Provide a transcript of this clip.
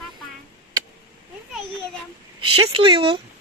Ми заїдемо. Щасливо!